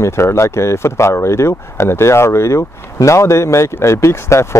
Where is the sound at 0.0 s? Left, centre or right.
Left.